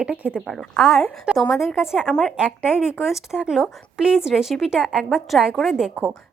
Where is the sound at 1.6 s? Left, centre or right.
Centre.